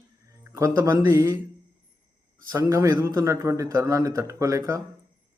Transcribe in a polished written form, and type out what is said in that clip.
కొంతమంది సంఘం ఎదుగుతున్నటువంటి తరుణాన్ని తట్టుకోలేక.